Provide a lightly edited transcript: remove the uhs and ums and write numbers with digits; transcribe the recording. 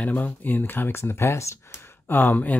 Dynamo in the comics in the past. And